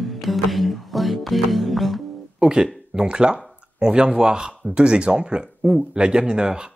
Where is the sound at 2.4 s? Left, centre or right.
Centre.